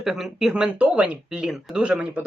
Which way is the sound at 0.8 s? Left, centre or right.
Right.